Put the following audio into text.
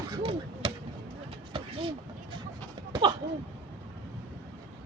Boom. Boom. Boom.